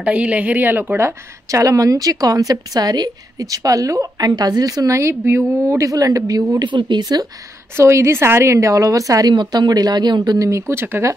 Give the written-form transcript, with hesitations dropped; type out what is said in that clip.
ఈ లెహెరియాలో కూడా చాలా మంచి కాన్సెప్ట్ శారీ, రిచ్ పళ్ళు అండ్ టజిల్స్ ఉన్నాయి. Beautiful and beautiful piece. So ఇది శారీ అండి. ఆల్ ఓవర్ శారీ మొత్తం కూడా ఇలాగే ఉంటుంది మీకు చక్కగా.